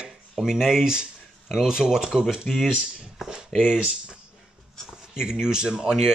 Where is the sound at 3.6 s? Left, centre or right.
Centre.